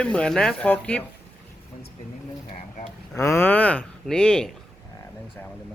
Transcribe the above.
เหมือนนะ forgive มันเป็น13ครับ อ่านี่ 13มันจะ